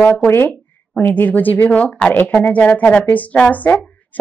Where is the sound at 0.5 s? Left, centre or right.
Left.